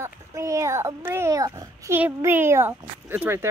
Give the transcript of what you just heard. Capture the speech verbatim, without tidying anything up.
Beer, beer, beer. It's right there.